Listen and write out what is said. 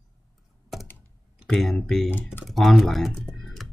PNP online.